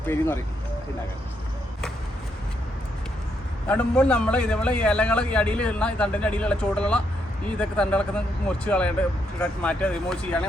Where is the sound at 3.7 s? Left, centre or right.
Centre.